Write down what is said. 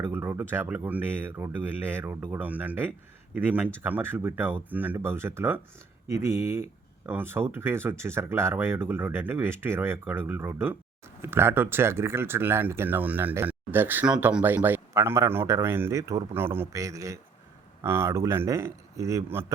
అడుగుల road, చేపలకొండి road వెళ్ళే road కూడా ఉందండి. ఇది మంచి కమర్షియల్ బిట్ అవుతుందండి భవిష్యత్తులో. ఇది సౌత్ ఫేస్ వచ్చేసరికి 60 అడుగుల రోడ్డు అండి. వెస్ట్ 21 అడుగుల రోడ్డు. ఈ ప్లాట్ వచ్చి అగ్రికల్చర్ ల్యాండ్ కింద ఉందండి. దక్షిణం 90, పడమర 128, తూర్పు 135 అడుగులండి. ఇది మొత్తం.